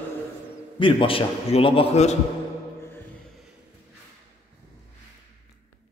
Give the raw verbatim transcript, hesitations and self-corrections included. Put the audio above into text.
Birbaşa yola baxır.